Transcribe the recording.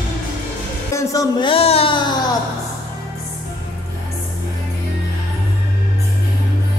And some math.